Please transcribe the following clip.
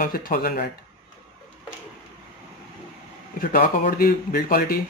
Comes with 1000 watt. If you talk about the build quality,